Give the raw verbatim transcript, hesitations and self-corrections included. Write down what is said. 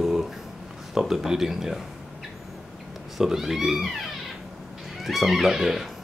Stop the bleeding, yeah. Stop the bleeding. Take some blood there.